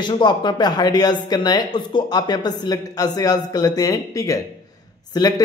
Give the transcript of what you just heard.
को आपको यहाँ पे हाइड गाइस करना है, उसको आप यहाँ पे सिलेक्ट ऐसे गाइस कर लेते हैं, ठीक है। सिलेक्ट।